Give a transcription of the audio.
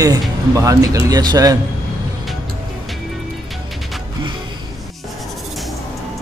बाहर निकल गया शायद।